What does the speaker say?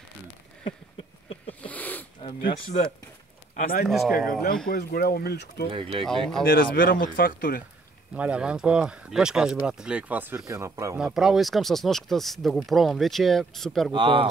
Ами аз Най-ниския гърлям, кой е с голямо миличкото. Гледай, гледай, гледай. Не разбирам от фактори. Маля, Ванко, какво ще кажеш, брат? Гледай каква свирка е направил. Направо искам с ножката да го пробвам. Вече е супер готово.